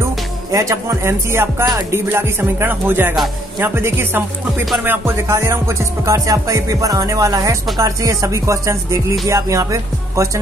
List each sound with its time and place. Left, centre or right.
0.0 s speech: right
1.9 s music: right